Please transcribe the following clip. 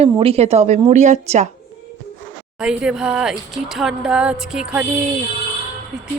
মুড়ি খেতে হবে, মুড়ি আর চা। ভাই রে ভাই, কি ঠান্ডা আজকে এখানে।